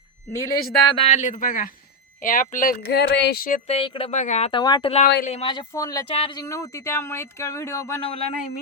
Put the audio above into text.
निलेश दादा आलेत बघा. हे आपलं घर आहे, शेत आहे इकडं बघा. आता वाट लावायला माझ्या फोनला चार्जिंग नव्हती, त्यामुळे इतका व्हिडिओ बनवला नाही मी.